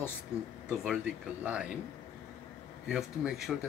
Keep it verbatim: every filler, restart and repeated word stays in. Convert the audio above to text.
The vertical line, you have to make sure that.